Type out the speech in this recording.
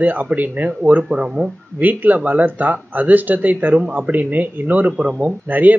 அப்படின்னு ஒரு புறமும், வீட்டில் வளர்த்தா அதிர்ஷ்டத்தை தரும் அப்படின்னு இன்னொரு புறமும் நிறைய.